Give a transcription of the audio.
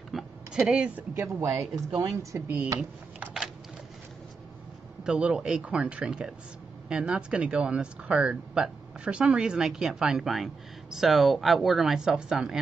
Today's giveaway is going to be the little acorn trinkets, and that's going to go on this card, but for some reason I can't find mine, so I order myself some, and